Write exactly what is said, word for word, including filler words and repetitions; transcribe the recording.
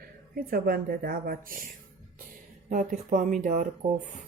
I co będę dawać do tych pomidorków?